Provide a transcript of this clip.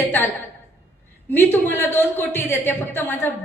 देताल, मी तुम्हाला 2 कोटी देते, फक्त माझा.